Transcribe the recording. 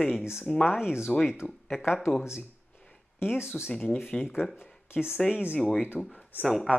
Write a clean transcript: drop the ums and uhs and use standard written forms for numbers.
6 mais 8 é 14. Isso significa que 6 e 8 são a